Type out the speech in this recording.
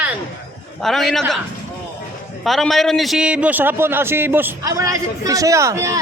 Parang mayroon ni si Boss Hapon, si Boss Ay, wala si Tisoy ah.